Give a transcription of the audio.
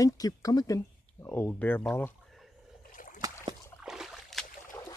Thank you. Come again. Old beer bottle.